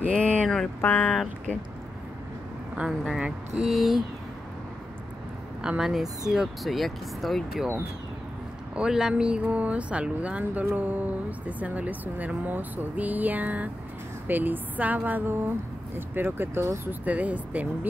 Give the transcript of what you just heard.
Lleno el parque. Andan aquí. Amanecido y aquí estoy yo. Hola amigos, saludándolos, deseándoles un hermoso día. Feliz sábado. Espero que todos ustedes estén bien.